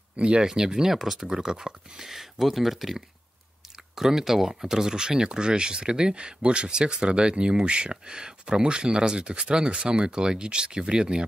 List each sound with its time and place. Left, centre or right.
0.2 s speech: right; by 1.4 s centre
1.4 s speech: centre